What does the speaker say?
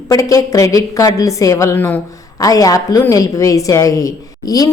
ఇప్పటికే క్రెడిట్ కార్డుల సేవలను ఆ యాప్లు నిలిపివేశాయి. ఈ